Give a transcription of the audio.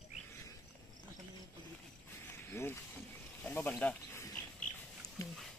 Yun. Saan ba banda?